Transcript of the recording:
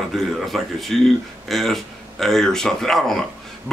to do that. I think it's USA or something. I don't know.